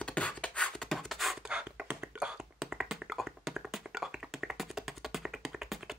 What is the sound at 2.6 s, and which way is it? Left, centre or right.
Tap, centre.